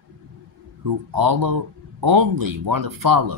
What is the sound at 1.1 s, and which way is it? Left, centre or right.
Speech, right.